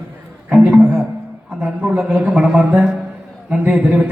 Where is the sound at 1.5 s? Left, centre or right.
Centre.